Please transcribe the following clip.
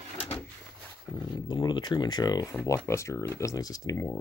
A little bit of the Truman Show from Blockbuster that doesn't exist anymore.